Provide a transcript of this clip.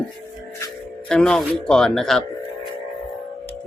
ข้างนอกนี้ก่อนนะครับ